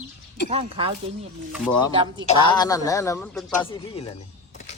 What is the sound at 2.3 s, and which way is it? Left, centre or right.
A man's voice, centre.